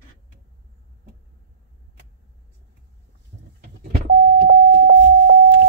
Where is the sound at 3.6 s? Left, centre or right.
Right.